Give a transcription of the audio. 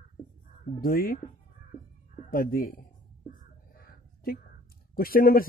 द्विपदी। ठीक, question number.